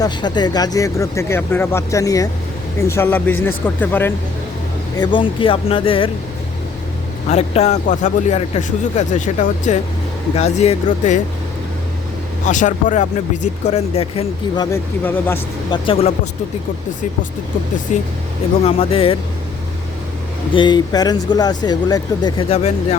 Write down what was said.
তার সাথে গাজী এগ্রো থেকে আপনারা বাচ্চা নিয়ে ইনশাল্লাহ বিজনেস করতে পারেন। এবং কি আপনাদের আরেকটা কথা বলি, আরেকটা সুযোগ আছে, সেটা হচ্ছে গাজী এগ্রোতে আসার পরে আপনি ভিজিট করেন, দেখেন কিভাবে কিভাবে বাচ্চাগুলো প্রস্তুত করতেছি এবং আমাদের যেই প্যারেন্টসগুলো আছে এগুলো একটু দেখে যাবেন যে।